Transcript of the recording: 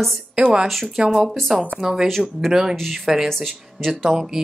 Eu acho que é uma opção. Não vejo grandes diferenças de tom e